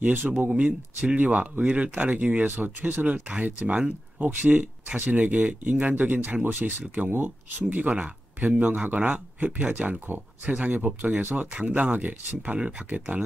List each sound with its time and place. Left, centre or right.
0.0 s speech: right
4.3 s speech: right
12.5 s speech: centre